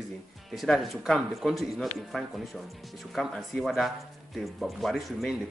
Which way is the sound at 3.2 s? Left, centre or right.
Centre.